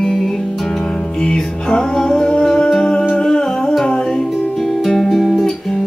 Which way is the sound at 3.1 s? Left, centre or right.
Centre.